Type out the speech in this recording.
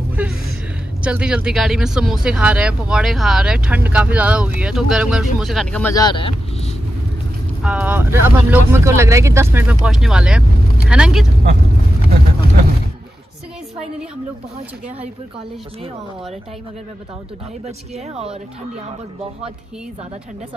चलती चलती गाड़ी में समोसे खा रहे हैं, पकौड़े खा रहे हैं। ठंड काफ़ी ज़्यादा हो गई है तो गरम गरम समोसे खाने का मज़ा आ रहा है। और अब हम लोग, मेरे को लग रहा है कि 10 मिनट में पहुंचने वाले हैं, है ना अंकित? So guys finally हम लोग पहुंच चुके हैं हरिपुर कॉलेज में और टाइम अगर मैं बताऊं तो 2:30 बज गए हैं और ठंड यहाँ पर बहुत ही ज़्यादा ठंड है।